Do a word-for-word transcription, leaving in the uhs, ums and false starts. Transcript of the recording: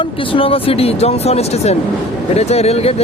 Krishnanagar city junction station, এটা হচ্ছে rail gate.